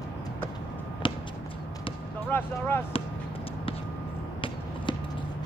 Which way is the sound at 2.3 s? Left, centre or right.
Centre.